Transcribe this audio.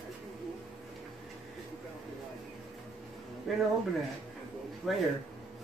We're gonna open that later.